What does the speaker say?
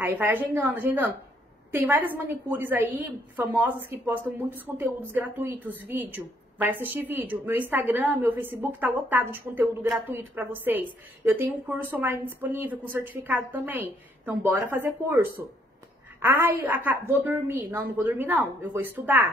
Aí vai agendando, agendando. Tem várias manicures aí, famosas, que postam muitos conteúdos gratuitos, vídeo. Vai assistir vídeo. Meu Instagram, meu Facebook tá lotado de conteúdo gratuito pra vocês. Eu tenho um curso online disponível com certificado também. Então, bora fazer curso. Ai, vou dormir. Não, não vou dormir, não. Eu vou estudar.